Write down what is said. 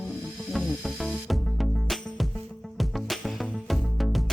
นี่